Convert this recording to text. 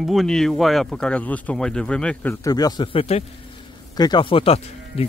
Bunii, oaia pe care ați văzut-o mai devreme, că trebuia să fete, cred că a fătat din